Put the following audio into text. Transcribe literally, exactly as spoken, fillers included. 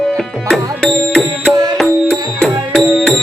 பார்வைக்கு மறந்த அழகு.